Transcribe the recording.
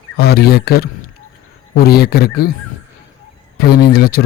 6 acre, ஒரு ஏக்கருக்கு 15 லட்சம்.